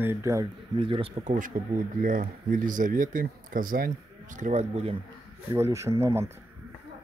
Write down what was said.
Ноября видеораспаковочка будет для Елизаветы, Казань. Вскрывать будем Evolution Nomad.